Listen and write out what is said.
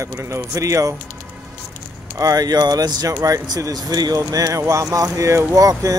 With another video. Alright, y'all, let's jump right into this video, man. While I'm out here walking,